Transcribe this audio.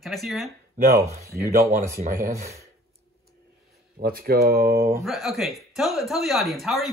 Can I see your hand? No, you don't want to see my hand. Let's go. Right, okay, tell the audience, how are you